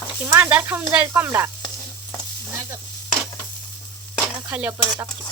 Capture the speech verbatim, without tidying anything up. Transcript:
की मांजर खाऊन जाईल कोंबडा. नाही तर. खाल्ल्या परत आपली.